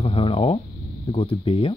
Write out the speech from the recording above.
Från hörn A, vi går till B.